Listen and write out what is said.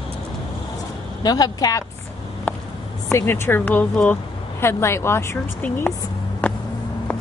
No hubcaps. Signature Volvo headlight washers thingies.